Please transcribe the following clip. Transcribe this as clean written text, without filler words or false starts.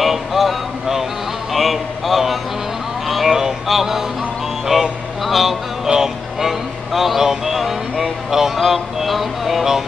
Om. Om. Om. Om. Om. Om. Om. Om. Om. Om.